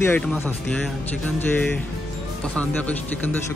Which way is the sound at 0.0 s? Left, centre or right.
Centre.